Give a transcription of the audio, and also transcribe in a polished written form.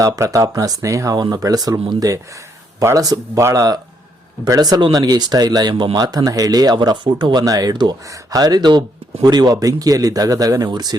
ಪ್ರತಾಪ್ನ ಸ್ನೇಹವನ್ನು ಬೆಳೆಸಲು ಮುಂದೆ ಬಹಳ ಬಹಳ ಬೆಳೆಸಲು ನನಗೆ ಇಷ್ಟ ಇಲ್ಲ ಎಂಬ ಮಾತನ್ನ ಹೇಳಿ ಅವರ ಫೋಟೋವನ್ನ ಹಿಡಿದು ಹರಿದು ಹುರಿಯುವ ಬೆಂಕಿಯಲ್ಲಿ ದಗದಗನೆ ಉರಿಸಿದರು.